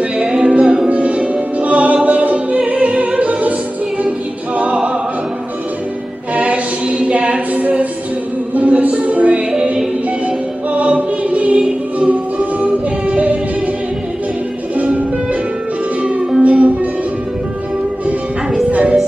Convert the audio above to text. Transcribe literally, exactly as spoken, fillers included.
Rhythm of the mellow steel guitar as she dances to the strain of Lili'u. I'm Miss Harris.